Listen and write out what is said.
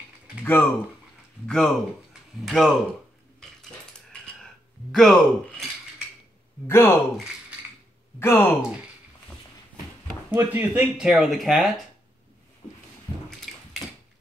Go, go, go. Go, go, go. What do you think, Taro the cat?